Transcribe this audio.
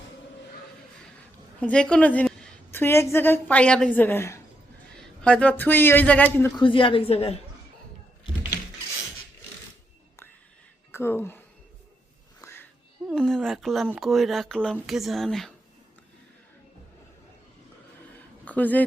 যে কোনো জিনিস থুই এক জায়গায়, পাই আরেক জায়গায়। হয়তো থুই ওই জায়গায়, কিন্তু খুঁজি আরেক জায়গায়। কো রাখলাম, কই রাখলাম কে জানে, খুঁজে।